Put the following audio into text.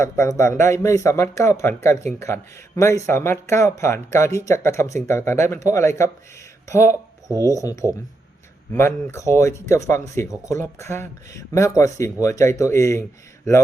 รคต่างๆ ได้ไม่สามารถก้าวผ่านการแข่งขัน ไม่สามารถก้าวผ่านการที่จะกระทำสิ่งต่างๆ ได้มันเพราะอะไรครับ เพราะหูของผม มันคอยที่จะฟังเสียงของคนรอบข้าง มากกว่าเสียงหัวใจตัวเองเรา